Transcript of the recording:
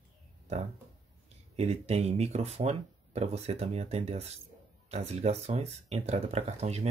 tá? Ele tem microfone para você também atender as ligações, entrada para cartão de memória.